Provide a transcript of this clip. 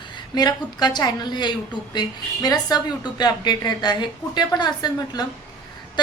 मेरा खुद का चॅनल है यूट्यूब पे, मेरा सब यूट्यूब पे अपडेट रहता है. कुठे पण असेल म्हटलं.